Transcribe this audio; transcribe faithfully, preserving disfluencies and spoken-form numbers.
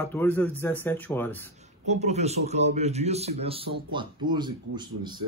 quatorze às dezessete horas. Como o professor Clauber disse, né, são quatorze cursos do Unicef.